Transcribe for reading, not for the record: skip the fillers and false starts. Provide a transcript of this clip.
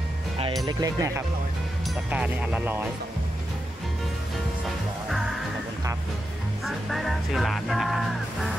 ไอ้เล็กๆเนี่ยครับ ตะกร้านี่อันละ100 200ขอบคุณครับ ชื่อร้านนี่นะครับ